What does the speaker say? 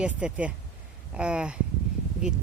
Чистити від.